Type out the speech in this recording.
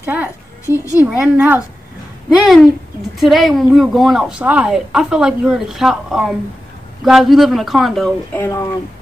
Cats. She ran in the house. Then today when we were going outside, I felt like we heard a cat. Guys, we live in a condo, and.